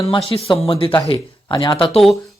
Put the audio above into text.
जन्माशी संबंधित आहे आणि आता तो.